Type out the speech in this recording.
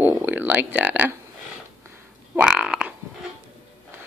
You like that, huh? Wow.